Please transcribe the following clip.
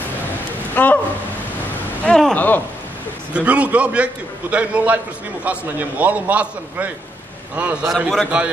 Alo? Debelu, gle objektiv, ko da je no lifer snimao Hasan na njemu. Alo, masan, gle. A, Sa burekom.